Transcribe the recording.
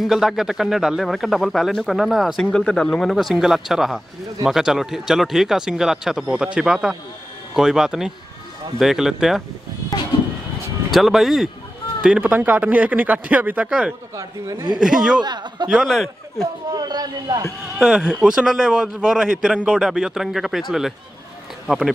Single धागे तो करने डाले, मैंने कहा डबल पहले नहीं करना ना, सिंगल तो डालूंगा, नहीं कहा सिंगल अच्छा रहा। मैं कहा चलो ठीक है, सिंगल अच्छा तो बहुत अच्छी बात है, कोई बात नहीं, देख लेते हैं। चल भाई 3 पतंग काटनी है, एक नहीं काटी अभी तक। तो काट दी मैंने। यो ले उसने ले, वो रही तिरंगा उड़ा अभी, यो तिरंगे का पेच ले ले अपनी।